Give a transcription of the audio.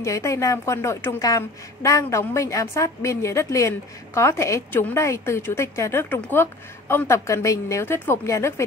Giới Tây Nam quân đội Trung Cam đang đóng binh ám sát biên giới đất liền, có thể chúng đây từ Chủ tịch nhà nước Trung Quốc. Ông Tập Cận Bình nếu thuyết phục nhà nước Việt.